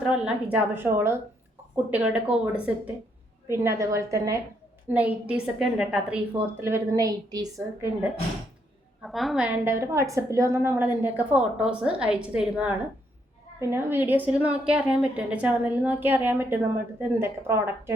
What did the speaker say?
മാത്രമല്ല, ഹിജാബ് ഷോള്, കുട്ടികളുടെ code set, പിന്നെ അതുപോലെ തന്നെ നൈറ്റീസൊക്കെ ഉണ്ട് കേട്ടോ. 3/4 വരുന്ന നൈറ്റീസ് ഒക്കെ ഉണ്ട്. അപ്പം വേണ്ടവർ വാട്സപ്പിൽ വന്നാൽ നമ്മളതിന്റെയൊക്കെ ഫോട്ടോസ് അയച്ചു തരുന്നതാണ്. പിന്നെ വീഡിയോസിൽ നോക്കിയാൽ അറിയാൻ പറ്റും, എന്റെ ചാനലിൽ നോക്കിയാൽ അറിയാൻ പറ്റും നമ്മളുടെ അടുത്ത് എന്തൊക്കെ പ്രോഡക്റ്റ്.